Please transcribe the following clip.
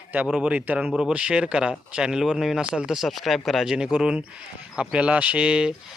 त्याबरोबर इतरांबरोबर शेअर करा. चॅनलवर नवीन असाल तर सबस्क्राईब करा, जेणेकरून आपल्याला असे.